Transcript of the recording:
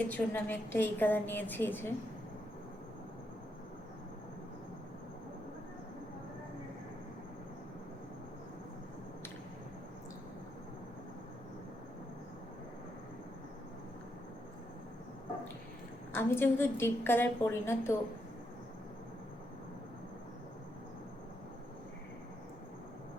এর জন্য আমি একটা এই কালার নিয়েছি, এই যে। আমি যেহেতু ডিপ কালার পরি না, তো।